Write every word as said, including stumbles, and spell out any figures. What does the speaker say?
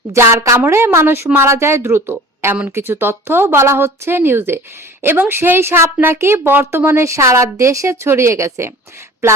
যার কামড়ে মানুষ মারা যায় দ্রুত, এমন কিছু তথ্য বলা হচ্ছে নিউজে। এবং সেই সাপ নাকি বর্তমানে সারা দেশে ছড়িয়ে গেছে।